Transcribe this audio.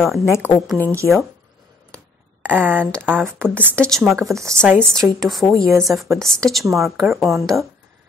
Neck opening here, and I've put the stitch marker for the size 3 to 4 years. I've put the stitch marker on the